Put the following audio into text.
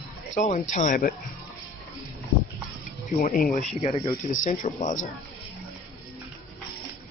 It's all in Thai, but if you want English, you got to go to the Central Plaza.